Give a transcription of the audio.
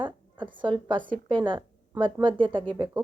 ಅದು ಸ್ವಲ್ಪ ಸಿಪ್ಪೆನ ಮಧ್ಯ ಮಧ್ಯೆ ತೆಗಿಬೇಕು.